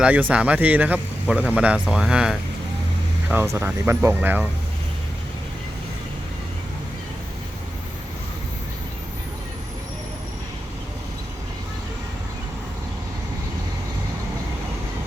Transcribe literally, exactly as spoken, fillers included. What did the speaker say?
ลาอยู่สามนาทีนะครับบนรถธรรมดาสองห้า เข้าสถานีบ้านโป่งแล้ว